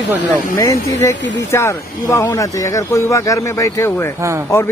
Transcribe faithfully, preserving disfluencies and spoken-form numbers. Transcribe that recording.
सोच रहा हूँ। मेन चीज है कि विचार युवा होना चाहिए। अगर कोई युवा घर में बैठे हुए हाँ। और।